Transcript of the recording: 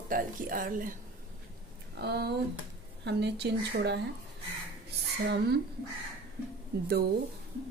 ताल की आर्ल है और हमने चिन्ह छोड़ा है सम दो।